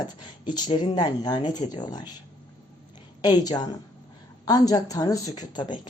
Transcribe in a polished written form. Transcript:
İçlerinden lanet ediyorlar. Ey canım, ancak Tanrı sükûtta bekle.